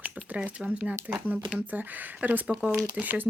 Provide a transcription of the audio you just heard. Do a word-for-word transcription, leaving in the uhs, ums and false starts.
Постараюсь вам зняти, як ми будемо це розпаковувати, що.